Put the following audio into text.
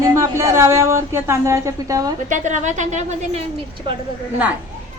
आणि मग आपल्या रव्यावर किंवा तांदळाच्या पिठावर? मग त्यात रवा तांदळामध्ये नाही मिरची पावडर वगैरे? नाही.